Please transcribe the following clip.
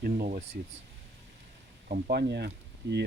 Innova Seeds компанія. І